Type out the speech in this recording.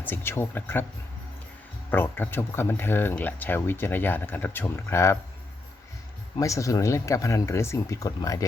เสี่ยงโชคนะครับ โปรดรับชมเพื่อความบันเทิง และใช้วิจารณญาณในการรับชมนะครับ ไม่สนับสนุนให้เล่นการพนันหรือสิ่งผิดกฎหมายใ